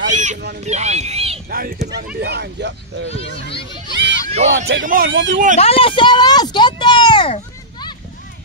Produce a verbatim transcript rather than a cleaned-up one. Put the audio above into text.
Now you can run in behind. Now you can run in behind. Yep, there you go. Go on, take him on. one v one. Dale, Sebas, get there.